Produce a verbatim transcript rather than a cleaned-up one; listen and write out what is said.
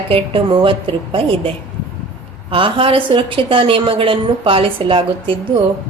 Packet ಮೂವತ್ತು ರೂಪಾಯಿ ಇದೆ. ಆಹಾರ ಸುರಕ್ಷತಾ ನಿಯಮಗಳನ್ನು ಪಾಲಿಸಲಾಗುತ್ತಿದ್ದು.